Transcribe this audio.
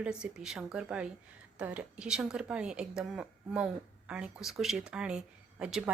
Recipe शंकरपाळी. तर ही शंकरपाळी एकदम मऊ आणि खुसखुशीत आणि अजिबात.